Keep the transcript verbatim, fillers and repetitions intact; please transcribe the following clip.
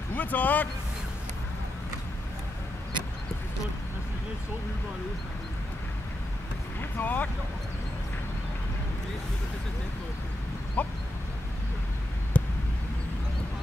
Guten Tag. Guten Tag. Hopp.